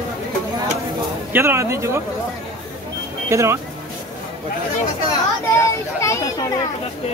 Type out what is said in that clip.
କେତେ ଟଙ୍କା ଦେଇଛ ଗୋ? କେତେ ଟଙ୍କା? 50 ଟଙ୍କା, 50।